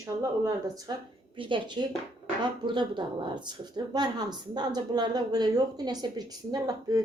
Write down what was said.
İnşallah onlar da çıxar. Bir də ki, bax burada budaqları çıxıbdır. Var hamısında, ancaq bunlarda o qədər yoxdur. Nəsə bir ikisində lap böyük.